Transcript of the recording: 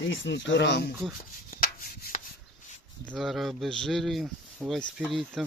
Тріснуту раму. Рамку. Зараз обезжирюємо вайспірітом.